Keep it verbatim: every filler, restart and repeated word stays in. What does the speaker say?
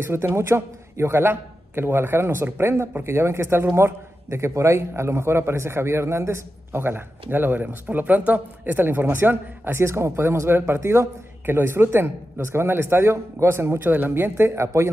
Disfruten mucho y ojalá que el Guadalajara nos sorprenda, porque ya ven que está el rumor de que por ahí a lo mejor aparece Javier Hernández. Ojalá, ya lo veremos. Por lo pronto, esta es la información, así es como podemos ver el partido. Que lo disfruten los que van al estadio, gocen mucho del ambiente, apoyen.